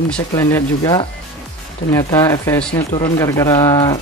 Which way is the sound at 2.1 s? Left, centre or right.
Centre.